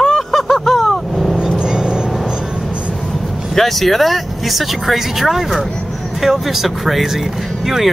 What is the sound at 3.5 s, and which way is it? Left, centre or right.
Speech, centre.